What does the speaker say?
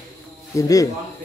Indi.